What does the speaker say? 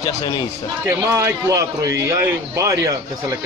Ceniza. Que más hay cuatro y hay varias que se le